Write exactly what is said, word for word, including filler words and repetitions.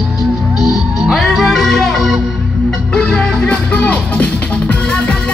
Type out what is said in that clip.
Are you ready, y'all? Put your hands together, come on.